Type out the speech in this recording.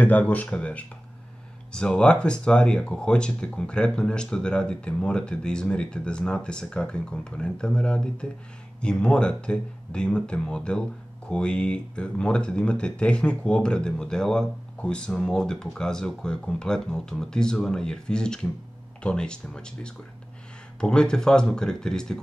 Pedagoška vežba. Za ovakve stvari, ako hoćete konkretno nešto da radite, morate da izmerite, da znate sa kakvim komponentama radite i morate da imate model koji, morate da imate tehniku obrade modela koju sam vam ovde pokazao, koja je kompletno automatizovana, jer fizički to nećete moći da izgurate. Pogledajte faznu karakteristiku.